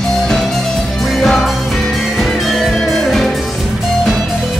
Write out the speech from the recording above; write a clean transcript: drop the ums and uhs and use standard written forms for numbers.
We are.